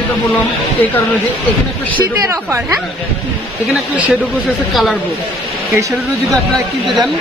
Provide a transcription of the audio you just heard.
এটা বললাম এই কারণে যে এখানে একটা শীতের অফার। হ্যাঁ, এখানে একটা শ্যাডো বক্স আছে, কালার বক্স। এই শ্যাডোটা যদি আপনারা কিনতে যান।